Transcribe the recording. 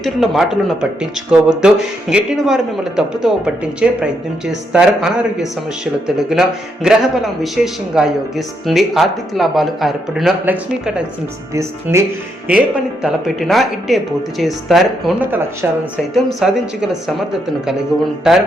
ఇతరుల మాటలను పట్టించుకోవద్దు. గిట్టిన వారు మిమ్మల్ని తప్పుతో పట్టించే ప్రయత్నం చేస్తారు. అనారోగ్య సమస్యలు తొలగిన గ్రహ బలం విశేషంగా యోగిస్తుంది. ఆర్థిక లాభాలు ఏర్పడిన లక్ష్మీ కటాక్షం సిద్ధిస్తుంది. ఏ పని తలపెట్టినా ఇట్టే పూర్తి చేస్తారు. ఉన్నత లక్ష్యాలను సైతం సాధించగల సమర్థతను కలిగి ఉంటారు.